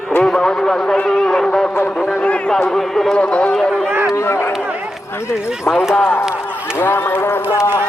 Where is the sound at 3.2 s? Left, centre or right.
Left.